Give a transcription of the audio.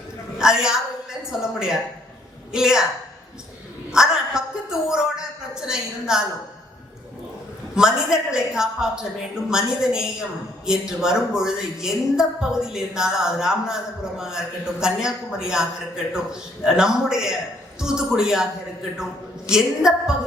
அது யாரும் இல்லைன்னு சொல்ல முடியாது இல்லையா? ஆனா பக்கத்து ஊரோட பிரச்சனை இருந்தாலும் மனிதர்களை காப்பாற்ற வேண்டும், மனித நேயம் என்று வரும் பொழுது எந்த பகுதியில் இருந்தாலும், அது ராமநாதபுரமாக இருக்கட்டும், கன்னியாகுமரியாக இருக்கட்டும், நம்முடைய தூத்துக்குடியாக இருக்கட்டும், எந்த பகுதி.